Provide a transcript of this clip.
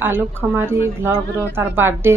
ଆଲୋକ ଖମାରୀ ଭ୍ଲଗ୍‌ର ତାର୍ ବାର୍ଥଡେ।